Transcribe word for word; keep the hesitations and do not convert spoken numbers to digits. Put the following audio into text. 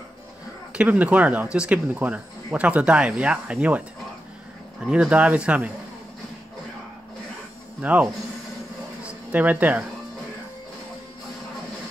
Keep him in the corner though. Just keep him in the corner. Watch out for the dive. Yeah, I knew it. I knew the dive is coming. No. Stay right there.